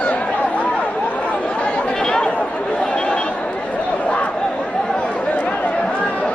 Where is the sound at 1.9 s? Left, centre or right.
Centre.